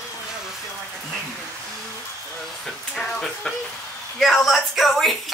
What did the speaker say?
Yeah, let's go eat.